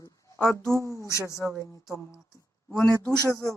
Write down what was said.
А дуже зелені томати. Вони дуже зелені.